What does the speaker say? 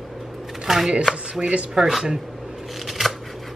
Tanya is the sweetest person.